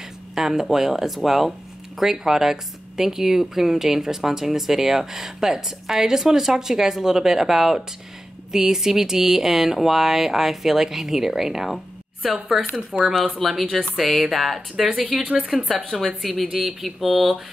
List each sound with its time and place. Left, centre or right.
0.3 s a woman's voice: centre
15.8 s a woman's voice: centre